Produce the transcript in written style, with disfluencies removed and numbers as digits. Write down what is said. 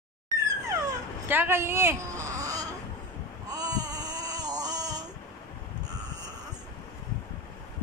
क्या कर लिए?